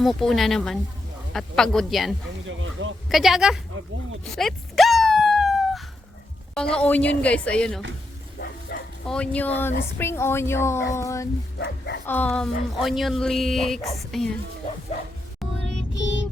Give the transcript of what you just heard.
Umupo na naman. At pagod yan. Kajaga! Let's go! Mga onion, guys, ayun oh. Onion, spring onion, onion leeks, ayan.